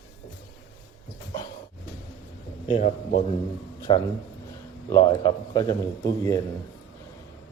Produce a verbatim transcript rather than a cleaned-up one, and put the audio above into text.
นี่ครับบนชั้น ลอยครับ ก็จะมีตู้เย็น